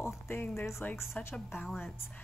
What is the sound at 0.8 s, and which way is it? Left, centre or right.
Speech, left.